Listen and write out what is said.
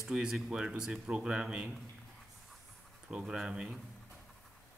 X2 is equal to say programming.